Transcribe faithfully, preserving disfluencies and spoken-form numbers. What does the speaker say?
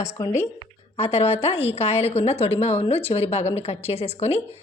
రాసుకోండి. ఆ తర్వాత ఈ కాయలకున్న తొడిమ ఉన్న చివరి భాగంని కట్ చేసేసుకొని.